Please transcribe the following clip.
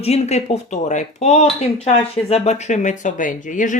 Godzinkę i półtorej. Po tym czasie zobaczymy, co będzie. Jeżeli